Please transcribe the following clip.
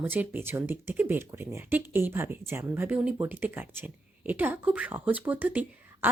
চামচের পেছন দিক থেকে বের করে নেওয়া, ঠিক এইভাবে যেমনভাবে উনি বটিতে কাটছেন। এটা খুব সহজ পদ্ধতি।